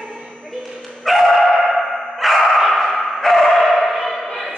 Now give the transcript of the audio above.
Ready?